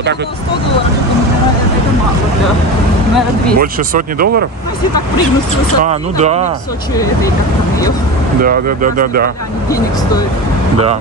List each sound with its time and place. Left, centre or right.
3.5 s speech: right
5.9 s speech: centre
8.4 s speech: right